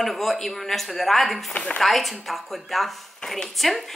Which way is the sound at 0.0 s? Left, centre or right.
Centre.